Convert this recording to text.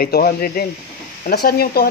May 200 din. Nasaan yung 200?